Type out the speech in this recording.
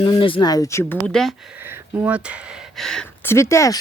Ну, не знаю, чи буде. От. Цвіте.